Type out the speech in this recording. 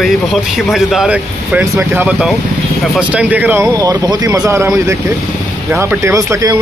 ये बहुत ही मज़ेदार है फ्रेंड्स, मैं क्या बताऊँ, मैं फर्स्ट टाइम देख रहा हूँ और बहुत ही मज़ा आ रहा है मुझे देख के। यहाँ पर टेबल्स लगे हुए।